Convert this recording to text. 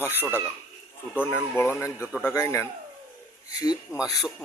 500 টাকা। ছোটো নেন, বড় নেন, যত টাকাই নেন, সিট।